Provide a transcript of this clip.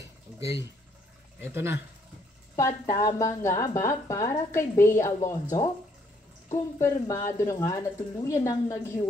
Okay. Eto na. Patama nga ba para kay Bea Alonzo? Kumpirmado na nga na tuluyan ng naghiwalay.